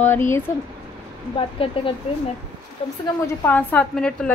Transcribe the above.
और ये सब बात करते करते मैं कम से कम मुझे 5-7 मिनट तो लग।